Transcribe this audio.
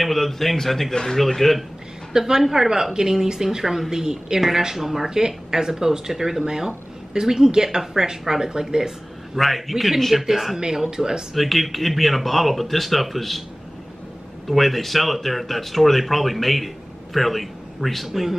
In with other things, I think that'd be really good. The fun part about getting these things from the international market as opposed to through the mail is we can get a fresh product like this. Right. You couldn't get this mailed to us. Like it'd be in a bottle, but this stuff is the way they sell it there at that store. They probably made it fairly recently.